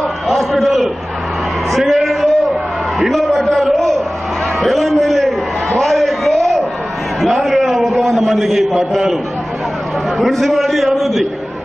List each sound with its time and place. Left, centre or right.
0.3 s a man's voice: centre
1.7 s a sound: centre
10.2 s a man's voice: centre